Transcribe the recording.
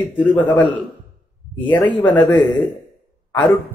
திருவகவல் இறைவனது.